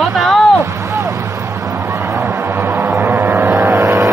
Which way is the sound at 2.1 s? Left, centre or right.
Right.